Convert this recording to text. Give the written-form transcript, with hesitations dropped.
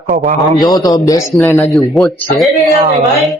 આમ જોવો તો બેટ્સમેન હજી ઊભો જ છે.